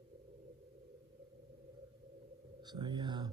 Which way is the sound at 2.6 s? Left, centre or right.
Centre.